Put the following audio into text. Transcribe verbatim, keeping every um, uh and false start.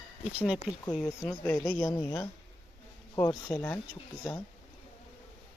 İçine pil koyuyorsunuz, böyle yanıyor. Porselen çok güzel.